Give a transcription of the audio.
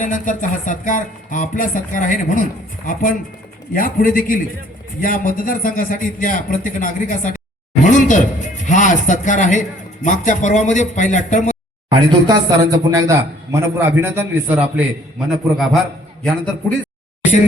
नंतरचा हा सत्कार हा आपला सत्कार आहे म्हणून आपण यापुढे देखील या मतदारसंघासाठी, इथल्या प्रत्येक नागरिकासाठी म्हणून तर हा सत्कार आहे. मागच्या पर्वामध्ये पहिल्या टर्म आणि तुर्तास सरांचं पुन्हा एकदा मनपूर्वक अभिनंदन आणि सर, आपले मनपूर्वक आभार. यानंतर पुढील.